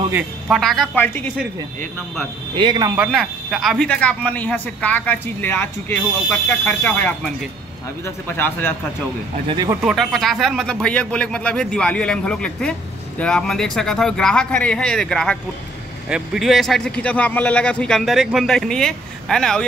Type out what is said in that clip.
हो गए। फटाका क्वालिटी कैसे रहिथे? एक नंबर। एक नंबर ना। तो अभी तक आप मन यहाँ से का का चीज ले आ चुके हो और कतका खर्चा होय आप मन के? अभी तक से 50,000 खर्चा हो गए। अच्छा, देखो टोटल 50,000, मतलब भैया के बोले के मतलब है दिवाली वाले में घलोक लेगथे। तो आप मन देख सकत हो ग्राहक हरे है, ये ग्राहक वीडियो ये साइड से खींचत हो, आप मन ला लगत होही कि अंदर एक बंदा ही नहीं है, है ना? और ये